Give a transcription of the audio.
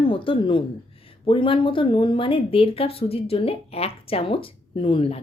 মতো নুন, পরিমাণ মতো নুন মানে 1.5 কাপ সুজির জন্যে 1 চামচ নুন লাগবে।